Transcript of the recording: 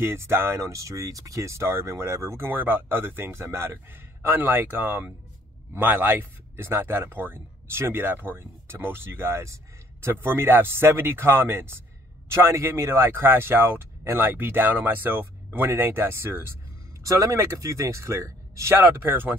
Kids dying on the streets, kids starving, whatever. We can worry about other things that matter. Unlike my life is not that important. It shouldn't be that important to most of you guys. For me to have 70 comments trying to get me to like crash out and like be down on myself when it ain't that serious. So let me make a few things clear. Shout out to Paris 1.